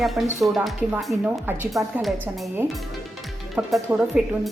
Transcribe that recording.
आपण सोडा किंवा इनो अजिबात घालायचं नाही आहे, फक्त थोडं फेटून.